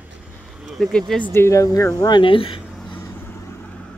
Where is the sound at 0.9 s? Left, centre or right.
Centre.